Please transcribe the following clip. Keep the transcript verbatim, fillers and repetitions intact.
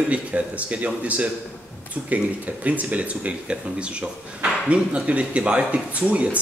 Möglichkeit, es geht ja um diese Zugänglichkeit, prinzipielle Zugänglichkeit von Wissenschaft, nimmt natürlich gewaltig zu jetzt.